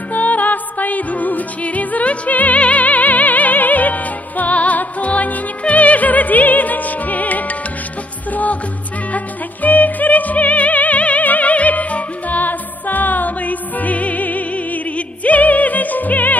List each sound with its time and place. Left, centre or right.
0.1 s music: left